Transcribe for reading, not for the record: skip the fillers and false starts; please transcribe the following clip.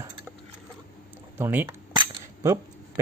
ตรงนี้ ปุ๊บ